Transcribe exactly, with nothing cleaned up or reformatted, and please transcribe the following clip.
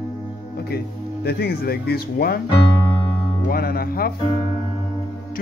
Okay, the thing is like this: one, one and a half.